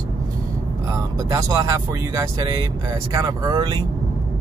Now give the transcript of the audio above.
But that's all I have for you guys today. It's kind of early.